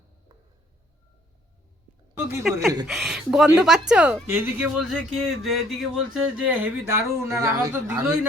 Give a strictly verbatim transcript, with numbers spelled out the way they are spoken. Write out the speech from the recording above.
কি করে? গন্ধ পাচ্ছ? এদিকে বলছে কি, এদিকে বলছে যে হেভি দারুণ, আর আমার তো দিলই না।